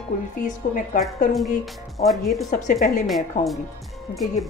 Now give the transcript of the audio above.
कुल्फ़ी इसको मैं कट करूँगी और ये तो सबसे पहले मैं खाऊंगी क्योंकि ये।